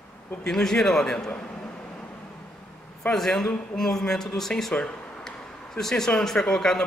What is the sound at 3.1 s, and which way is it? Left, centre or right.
A man's voice, centre.